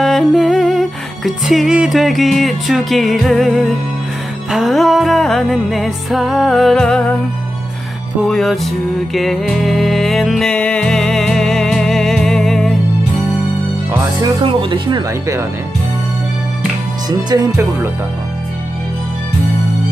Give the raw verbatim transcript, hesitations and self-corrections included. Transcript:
삶의 끝이 되기 주기를 바라는 내 사랑 보여주겠네. 아, 생각한 것보다 힘을 많이 빼야 하네. 진짜 힘 빼고 불렀다.